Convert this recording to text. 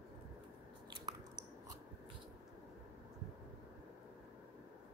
(no speech)